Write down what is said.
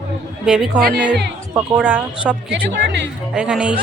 বেবিকর্নের পকোড়া সব কিছু। আর এখানে এই।